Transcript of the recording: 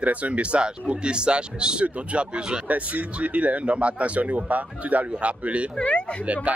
Adresser un message pour qu'il sache ce dont tu as besoin. Et si il est un homme attentionné ou pas, tu dois lui rappeler les.